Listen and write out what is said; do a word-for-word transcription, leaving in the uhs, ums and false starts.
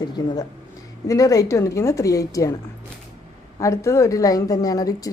ഇരിക്കുന്നത്. ഇതിന്റെ റേറ്റ് വന്നിരിക്കുന്നത് ത്രീ എയ്റ്റി ആണ്. അടുത്തത് ഒരു ലൈൻ തന്നെയാണ്. ഒരു ഇച്ചിരി.